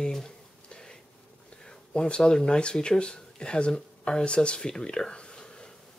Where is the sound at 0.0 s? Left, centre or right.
Centre.